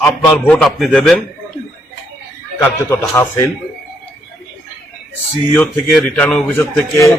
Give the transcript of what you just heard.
আপনার ভোট আপনি দেবেন, কার্যত ডাহা ফেল। সিইও থেকে, রিটার্নিং অফিসার থেকে।